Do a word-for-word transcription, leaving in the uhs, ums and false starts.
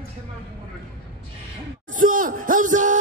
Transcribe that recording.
수와 함성!